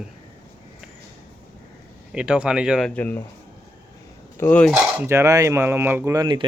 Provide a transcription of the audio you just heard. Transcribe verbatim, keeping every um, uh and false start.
এটাও পানি ঝরার জন্য। তো যারা এই মালামালগুলো নিতে।